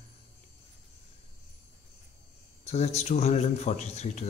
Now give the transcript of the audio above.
So that's 243 to